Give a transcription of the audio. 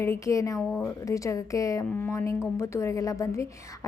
ಬೆಳಿಗ್ಗೆ ನಾವು ರೀಚ್ ಆಗೋಕ್ಕೆ ಮಾರ್ನಿಂಗ್ 9:30ಗೆಲ್ಲ ಬಂದ್ವಿ.